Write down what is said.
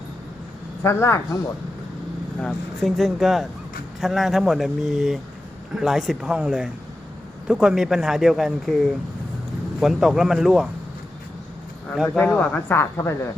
ชั้นล่างทั้งหมด ครับซึ่งก็ชั้นล่างทั้งหมดเนี่ยมีหลายสิบห้องเลย ทุกคนมีปัญหาเดียวกันคือ ฝนตกแล้วมันรั่ว แล้วก็ ไม่ใช่รั่วมันสาดเข้าไปเลย